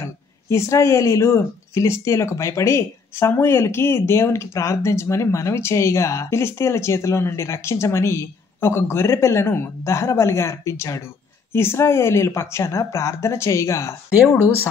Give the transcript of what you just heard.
ఇశ్రాయేలీలు ఫిలిష్తీయులకు భయపడి సమూయేలుకి దేవునికి ప్రార్థించమని మనవి చేయగా ఫిలిష్తీయుల చేతిలో నుండి రక్షించమని ఒక గొర్రె పిల్లను దహన బలిగా అర్పించాడు. ఇశ్రాయేలీల పక్షాన ప్రార్థన చేయగా దేవుడు.